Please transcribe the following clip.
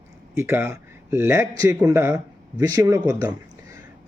ఇక ల్యాక్ చేయకుండా విషయంలోకి వద్దాం.